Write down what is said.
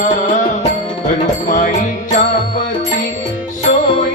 रुक्माईच्या पती.